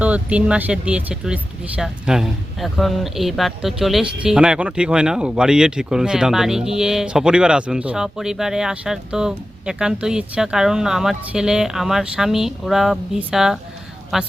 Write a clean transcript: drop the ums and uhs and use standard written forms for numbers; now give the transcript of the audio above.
তো 3 মাসের দিয়েছে ট্যুরিস্ট ভিসা। হ্যাঁ হ্যাঁ এখন এইবার তো চলে এসেছি। মানে এখনো ঠিক হয় না, বাড়ি গিয়ে ঠিক করুন সিদ্ধান্ত হ্যাঁ, বাড়ি নেবেন। গিয়ে সপরিবার আসবেন তো? সপরিবারে আসার তো একান্তই ইচ্ছা, কারণ আমার ছেলে, আমার স্বামী, ওরা ভিসা।